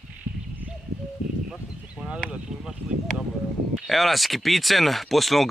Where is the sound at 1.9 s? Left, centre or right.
Right.